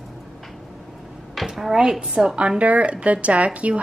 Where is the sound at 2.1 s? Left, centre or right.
Right.